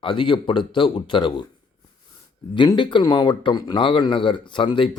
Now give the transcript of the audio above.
அதிகப்படுத்த உத்தரவு. திண்டுக்கல் மாவட்டம் நாகல்நகர் சந்தை.